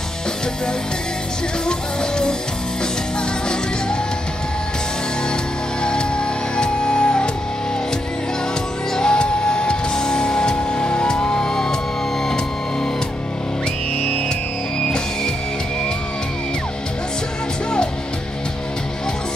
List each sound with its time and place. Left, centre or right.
1.7 s music: centre
5.9 s music: left
8.9 s music: left